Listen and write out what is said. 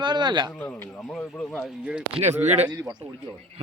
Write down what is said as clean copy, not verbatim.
അല്ല. സ്പീഡ്. വട്ടം ഓടിച്ചു.